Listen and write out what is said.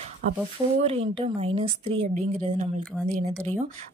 அப்போ 4 இன்ட்டு -3 அப்படிங்கிறது நம்மளுக்கு வந்து என்ன தெரியும்?